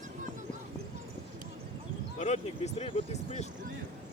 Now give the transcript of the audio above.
Воротник, быстрее, бо ти спиш.